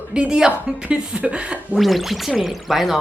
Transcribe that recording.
리디아 원피스. 오늘 기침이 많이 나와.